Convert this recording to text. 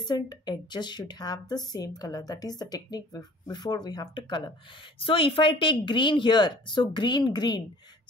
Edges should have the same color. That is the technique before we have to color. So if I take green here, so green, green.